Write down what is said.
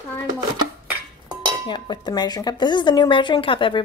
Yeah, with the measuring cup. This is the new measuring cup, everybody.